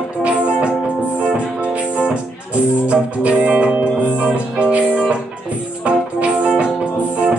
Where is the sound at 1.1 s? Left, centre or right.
Right.